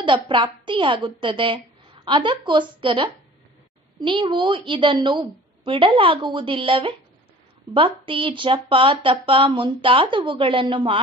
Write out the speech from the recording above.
ಪ್ರಾಪ್ತಿಯಾಗುತ್ತದೆ. ಅದಕ್ಕೋಸ್ಕರ ನೀವು ಇದನ್ನು ಬಿಡಲಾಗುವುದಿಲ್ಲವೇ? ಭಕ್ತಿ, ಜಪ, ತಪ ಮುಂತಾದವುಗಳನ್ನು.